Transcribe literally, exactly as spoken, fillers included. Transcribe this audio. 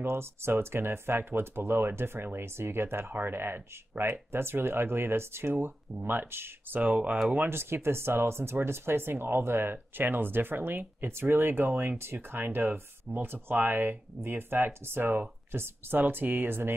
So it's gonna affect what's below it differently, so you get that hard edge, right? That's really ugly. That's too much. So uh, we wanna just keep this subtle. Since we're displacing all the channels differently, it's really going to kind of multiply the effect. So just subtlety is the name.